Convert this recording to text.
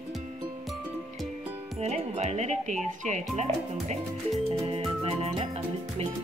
അങ്ങനെ വളരെ ടേസ്റ്റി ആയിട്ടുള്ള നമ്മുടെ ബനാന അവിൽ മിൽക്ക്.